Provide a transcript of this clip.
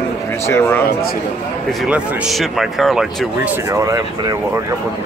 Have you seen him around? I haven't seen him. Because he left his shit in my car like 2 weeks ago, and I haven't been able to hook up with him.